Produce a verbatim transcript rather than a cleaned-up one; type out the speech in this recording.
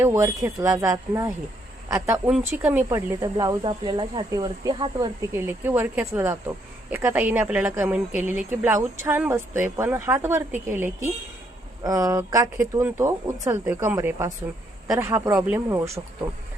वर खेचला जात नाही. आता उंची कमी पडली तर ब्लाऊज आपल्याला छातीवरती हात वरती केले की वर खेचला जातो. एका ताईने आपल्याला कमेंट केलेली की ब्लाऊज छान बसतोय, पण हात वरती केले की काखेतून तो उचलतोय कमरेपासून, तर हा प्रॉब्लेम होऊ शकतो.